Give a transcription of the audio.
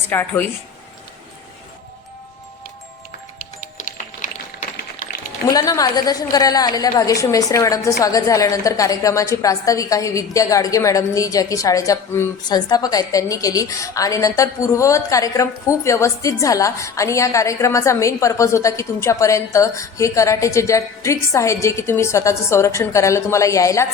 Start होईल. मुलांना मार्गदर्शन करायला आलेल्या भाग्यश्री मेस्त्रे मॅडमचं स्वागत झाल्यानंतर कार्यक्रमाची प्रास्ताविका ही विद्या गाडगे मॅडमनी, ज्या की शाळेच्या संस्थापक आहेत, त्यांनी केली आणि नंतर पूर्ववत कार्यक्रम खूप व्यवस्थित झाला. आणि या कार्यक्रमाचा मेन पर्पज होता की तुमच्यापर्यंत हे कराटेचे ज्या ट्रिक्स आहेत, जे की तुम्ही स्वतःचं संरक्षण करायला तुम्हाला यायलाच.